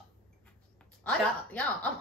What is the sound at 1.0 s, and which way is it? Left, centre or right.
Speech, centre.